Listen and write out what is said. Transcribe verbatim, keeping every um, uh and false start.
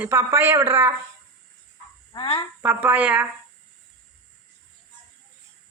പപ്പായ എവിടാ? പപ്പായ.